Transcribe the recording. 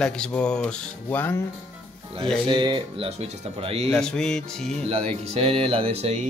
La Xbox One. La S, la Switch está por ahí. La Switch, sí. La DXL, la DSi.